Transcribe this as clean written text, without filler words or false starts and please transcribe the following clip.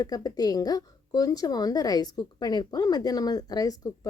Cup தேங்காய், கொஞ்சமாக வந்து ரைஸ் குக் பண்ணியிருப்போம். மத்தியானம் நம்ம ரைஸ் குக்.